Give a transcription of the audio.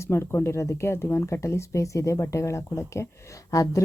ಮಾಡ್ಕೊಂಡಿರೋದಕ್ಕೆ ಆ ದಿವಾನ್ ಕಟ್ಟಲ್ಲಿ ಸ್ಪೇಸ್ ಇದೆ ಬಟ್ಟೆಗಳು ಹಾಕೊಳ್ಳೋಕ್ಕೆ. ಅದ್ರ.